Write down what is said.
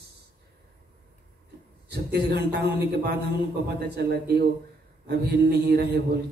36 घंटा होने के बाद हमको पता चला कि वो अभी नहीं रहे बोल।